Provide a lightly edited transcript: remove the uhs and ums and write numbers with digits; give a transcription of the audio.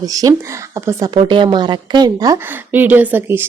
ആവശ്യം. അപ്പോൾ സപ്പോർട്ട് ചെയ്യാൻ മറക്കണ്ട. വീഡിയോസൊക്കെ.